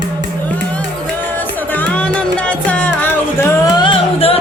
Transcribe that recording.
उध सदानंदाचा उध उध.